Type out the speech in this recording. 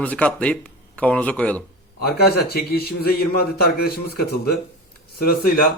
Katlayıp kavanoza koyalım. Arkadaşlar, çekilişimize 20 adet arkadaşımız katıldı. Sırasıyla.